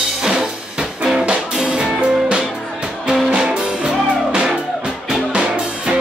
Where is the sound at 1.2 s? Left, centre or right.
Right.